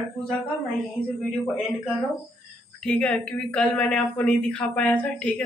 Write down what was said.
पूजा का मैं यहीं से वीडियो को एंड कर रहा हूँ, ठीक है, क्योंकि कल मैंने आपको नहीं दिखा पाया था, ठीक है।